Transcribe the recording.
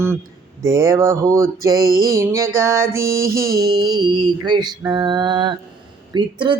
దేవహూత్యై న్యగాదీహి కృష్ణ. పితృ.